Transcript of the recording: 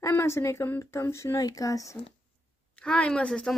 Hai, mă, să ne căutăm și noi casă. Hai, mă, să stăm.